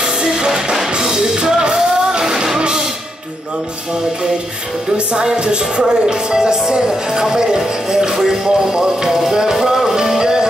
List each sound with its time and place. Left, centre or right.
0.0 s music: centre
1.3 s music: right
4.9 s music: centre